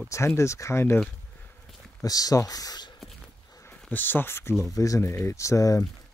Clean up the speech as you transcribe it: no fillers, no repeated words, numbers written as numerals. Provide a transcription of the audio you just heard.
Tender's kind of a soft love, isn't it? It's